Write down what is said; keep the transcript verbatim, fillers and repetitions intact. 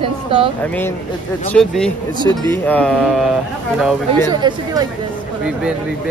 And stuff. I mean, it, it should be. It should be. Uh, you know, we've been Should, it should be like this. We've been we've been.